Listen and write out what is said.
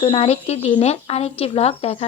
নতুন আরেকটি দিনের আরেকটি ব্লগ দেখা।